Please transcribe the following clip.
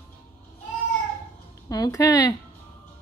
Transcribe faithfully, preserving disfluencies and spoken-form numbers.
Okay.